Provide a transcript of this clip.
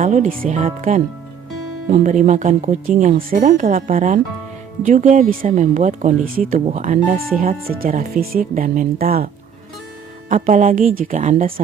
Disehatkan. Memberi makan kucing yang sedang kelaparan juga bisa membuat kondisi tubuh Anda sehat secara fisik dan mental. Apalagi jika Anda